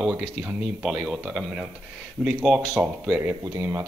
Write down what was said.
Oikeasti ihan niin paljon taida mennä, mutta yli 2 ampeeria kuitenkin mä.